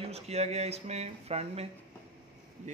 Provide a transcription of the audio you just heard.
Use किया गया इसमें फ्रंट में। ये।